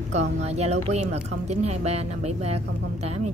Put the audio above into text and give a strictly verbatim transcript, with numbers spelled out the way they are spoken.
Còn Zalo của em là không chín hai ba năm bảy ba không không tám.